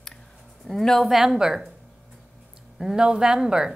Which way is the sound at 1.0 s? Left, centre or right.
Centre.